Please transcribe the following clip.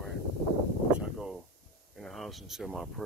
Once I go in the house and say my prayer.